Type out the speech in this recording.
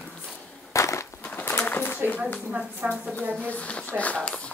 Ja w pierwszej wersji napisałam sobie anielski przekaz.